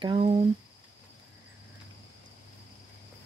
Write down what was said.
Gone.